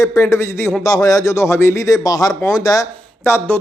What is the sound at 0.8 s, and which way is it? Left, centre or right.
A man's voice, left.